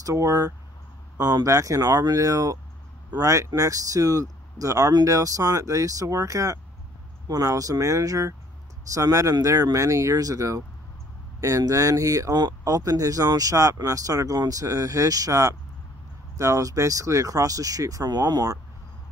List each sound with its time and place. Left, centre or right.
0.0 s speech: right
1.1 s speech: right